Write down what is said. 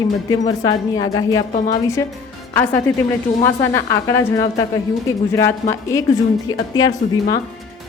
મધ્યમ વરસાદની આગાહી આપવામાં આવી છે. આ સાથે તેમણે ચોમાસાના આંકડા જણાવતા કહ્યું કે ગુજરાતમાં 1 જૂનથી અત્યાર સુધીમાં